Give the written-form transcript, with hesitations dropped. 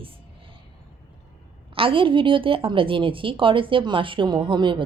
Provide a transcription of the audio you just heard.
আগের ভিডিওতে আমরা জেনেছি কর্ডিসেপ মাশরুম ও হোমিওপ্যাথি।